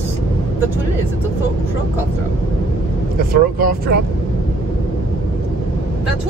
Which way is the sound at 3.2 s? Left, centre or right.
Right.